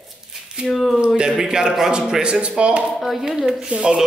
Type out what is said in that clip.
Yo, that we got a bunch of presents for. Oh, you look so Oh, look.